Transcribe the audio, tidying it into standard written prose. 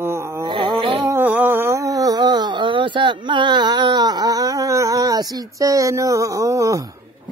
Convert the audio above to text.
Sama sicheno.